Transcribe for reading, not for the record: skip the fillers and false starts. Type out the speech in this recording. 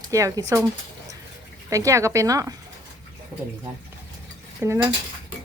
แจ่วกินส้ม แปลงแจ่วก็เป็นเนาะ ก็เป็นเหมือนกัน เป็นนั่นเนาะ